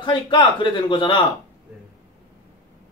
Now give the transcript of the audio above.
하니까 그래 되는 거잖아. 네.